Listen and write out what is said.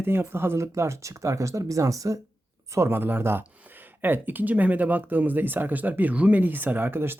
Yaptığı hazırlıklar çıktı arkadaşlar. Bizans'ı sormadılar daha. Evet, 2. Mehmet'e baktığımızda ise arkadaşlar bir Rumeli Hisarı arkadaşlar.